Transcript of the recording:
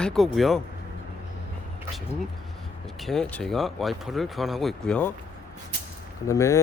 할 거고요. 지금 이렇게 저희가 와이퍼를 교환하고 있고요. 그 다음에.